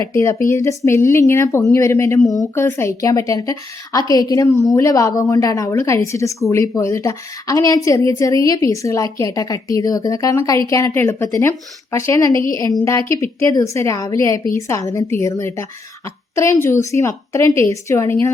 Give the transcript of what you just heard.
Cut ചെയ്ത്. അപ്പോൾ ഇതിന്റെ സ്മെല്ലിങ്ങനെ പൊങ്ങി വരുമ്പോൾ എന്റെ മൂക്ക് സഹിക്കാൻ പറ്റാനായിട്ട് ആ കേക്കിന്റെ മൂലഭാഗം കൊണ്ടാണ് അവൾ കഴിച്ചിട്ട് സ്കൂളിൽ പോയത് കേട്ടോ. അങ്ങനെ ഞാൻ ചെറിയ ചെറിയ പീസുകളാക്കിയായിട്ടാണ് കട്ട് ചെയ്ത് വെക്കുന്നത്, കാരണം കഴിക്കാനായിട്ട് എളുപ്പത്തിന്. പക്ഷേ എന്നുണ്ടെങ്കിൽ ഉണ്ടാക്കി പിറ്റേ ദിവസം രാവിലെ ആയപ്പോൾ ഈ സാധനം തീർന്നു കേട്ടോ. അത്രയും ജ്യൂസിയും അത്രയും ടേസ്റ്റുമാണ്. ഇങ്ങനെ.